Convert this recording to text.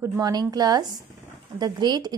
Good morning, class. The Great